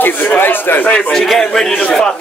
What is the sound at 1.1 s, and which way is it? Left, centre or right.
Speech, centre.